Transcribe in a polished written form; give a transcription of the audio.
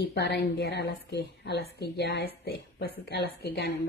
Y para enviar a las que ya, pues a las que ganen.